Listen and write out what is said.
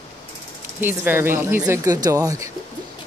He's a good dog.